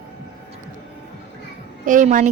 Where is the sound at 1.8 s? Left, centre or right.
Right.